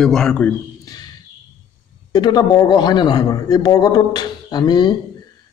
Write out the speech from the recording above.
ব্যৱহাৰ কৰিম। এইটো এটা বৰ্গ হয়নে নহয় বাৰু? এই বৰ্গটোত আমি